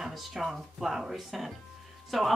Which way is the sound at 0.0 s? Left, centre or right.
Centre.